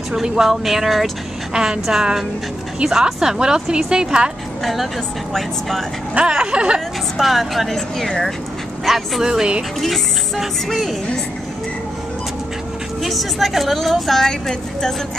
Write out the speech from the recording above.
Really well mannered, and he's awesome. What else can you say, Pat? I love this little white spot. One spot on his ear. Absolutely. He's so sweet. He's just like a little old guy, but doesn't